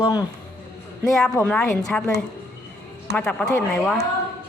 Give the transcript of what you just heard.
ลง นี่ครับผมนะเห็นชัดเลย มาจากประเทศไหนวะ